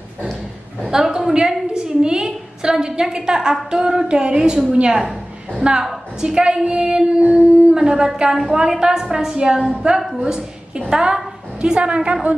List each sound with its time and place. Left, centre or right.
0.8 s a sound: centre
2.6 s a woman's voice: centre
5.6 s a woman's voice: right